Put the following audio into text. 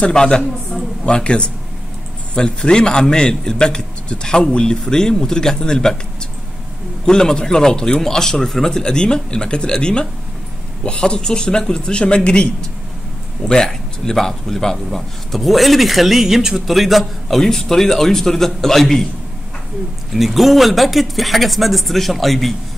اللي بعدها وهكذا. فال frame عمال ال packet تتحول ل frame وترجع تاني لل packet. كل ما تروح للراوتر يقوم مقشر الفريمات القديمة، الماكات القديمة، وحاطط source MAC و destination MAC جديد، وباعت اللي بعده واللي بعده واللي بعده. طب هو إيه اللي بيخليه يمشي في الطريق ده أو يمشي في الطريق ده أو يمشي في الطريق ده؟ ال IP. ان جوه ال packet في حاجة اسمها destination IP.